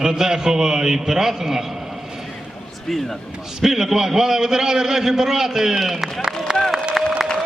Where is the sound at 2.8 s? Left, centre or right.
Centre.